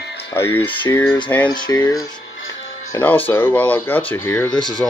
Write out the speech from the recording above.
I use shears, hand shears, and also, while I've got you here, this is